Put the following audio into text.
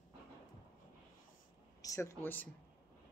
58.